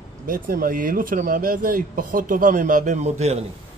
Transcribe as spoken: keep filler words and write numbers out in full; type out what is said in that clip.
בעצם היעילות של המעבה הזה היא פחות טובה ממעבה מודרני.